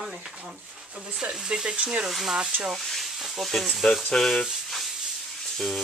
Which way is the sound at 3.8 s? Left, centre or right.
Centre.